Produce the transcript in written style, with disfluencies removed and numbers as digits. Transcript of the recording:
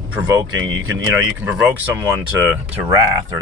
Provoking, you can provoke someone to wrath or